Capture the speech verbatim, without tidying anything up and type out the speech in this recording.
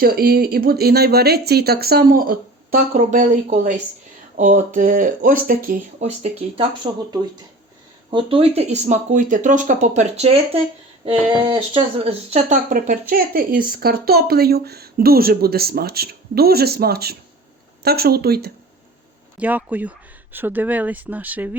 І, і, і, і найвариться, і так само от так робили і колись. От, ось такий, ось такий. Так що готуйте. Готуйте і смакуйте. Трошки поперчити, ще, ще так приперчити із картоплею. Дуже буде смачно. Дуже смачно. Так що готуйте. Дякую, що дивились наше відео.